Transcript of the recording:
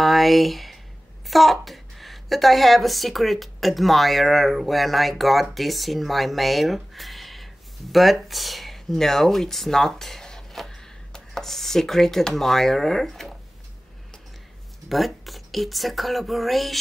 I thought that I have a secret admirer when I got this in my mail, but no, it's not secret admirer, but it's a collaboration.